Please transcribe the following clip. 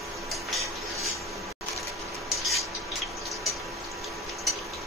(no speech)